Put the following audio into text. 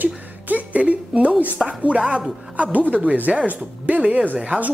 Que ele não está curado. A dúvida do exército, beleza, é razoável.